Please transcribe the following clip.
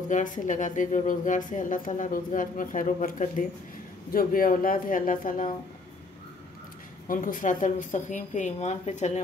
रोज़गार से लगा दे, जो रोज़गार से अल्लाह ताला रोज़गार में खैर बरकत दे। जो बे औलाद है अल्लाह ताला उनको सिरातल मुस्तकीम पे ईमान पे चलने।